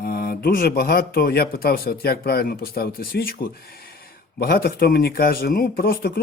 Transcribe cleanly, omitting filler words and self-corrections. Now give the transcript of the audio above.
Дуже багато я питався, от як правильно поставити свічку. Багато хто мені каже, ну просто.